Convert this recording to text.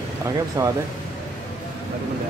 Oke, pesawatnya. Baru mendarat.